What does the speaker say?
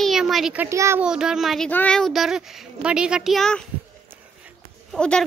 ये हमारी कटिया, वो उधर हमारी गाय है, उधर बड़ी कटिया, उधर।